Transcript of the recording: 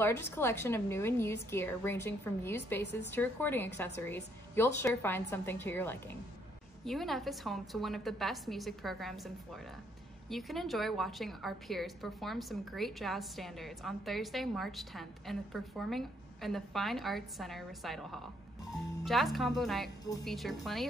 Largest collection of new and used gear ranging from used basses to recording accessories, you'll sure find something to your liking. UNF is home to one of the best music programs in Florida. You can enjoy watching our peers perform some great jazz standards on Thursday, March 10th in the Fine Arts Center Recital Hall. Jazz Combo Night will feature plenty